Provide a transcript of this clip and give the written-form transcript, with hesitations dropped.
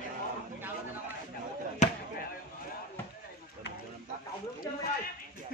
Mình vô 5 tấc. Mình vô 5 tấc.